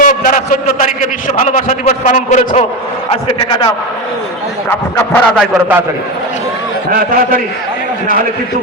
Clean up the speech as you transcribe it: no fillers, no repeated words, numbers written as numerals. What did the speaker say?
যারা 14 তারিখে বিশ্ব ভালোবাসা দিবস পালন করেছো, আজকে টাকা দাও, কাফফারা আদায় করো তাড়াতাড়ি। হ্যাঁ তাড়াতাড়ি, না হলে কিন্তু।